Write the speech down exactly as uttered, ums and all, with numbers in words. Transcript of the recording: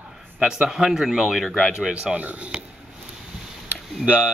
That's the one hundred milliliter graduated cylinder. The